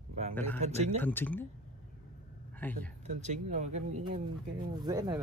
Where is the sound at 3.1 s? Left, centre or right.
Right.